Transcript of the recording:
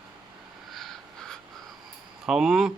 ผม